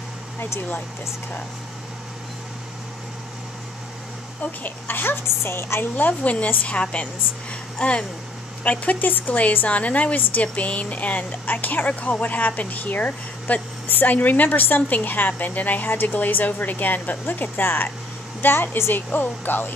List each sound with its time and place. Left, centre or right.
0.6 s a woman's voice: left
4.4 s a woman's voice: left
5.9 s a woman's voice: left
8.6 s a woman's voice: left
9.7 s a woman's voice: left